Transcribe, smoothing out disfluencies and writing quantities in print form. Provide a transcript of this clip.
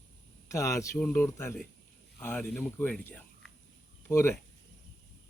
കാശ് കൊണ്ടു കൊടുത്താലേ ആടിനെ നമുക്ക് മേടിക്കാം, പോരെ?